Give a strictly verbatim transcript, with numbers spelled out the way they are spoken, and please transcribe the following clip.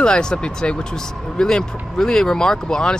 Realized something today, which was really, really remarkable, honestly.